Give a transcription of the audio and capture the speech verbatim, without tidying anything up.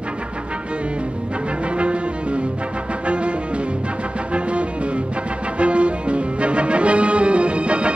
(no speech)